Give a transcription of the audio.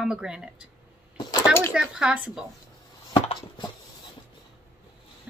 Pomegranate. How is that possible?